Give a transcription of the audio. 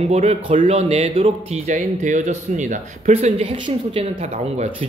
정보를 걸러내도록 디자인되어졌습니다. 벌써 이제 핵심 소재는 다 나온 거야.